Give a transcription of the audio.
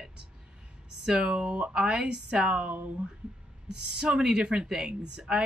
So I sell so many different things.